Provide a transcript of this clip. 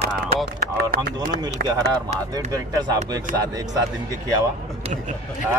हाँ, और हम दोनों मिलके हर हर महादेव डायरेक्टर साहब को एक साथ इनके खियावा।